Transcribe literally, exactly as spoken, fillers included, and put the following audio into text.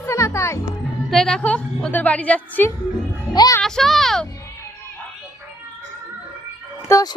না তাই তো এই দেখো ওদের বাড়ি যাচ্ছি। এ আসো তো।